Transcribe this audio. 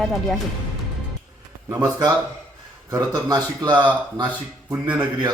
आली आहे. नमस्कार. खरं तर नाशिकला नाशिक पुण्यनगरी.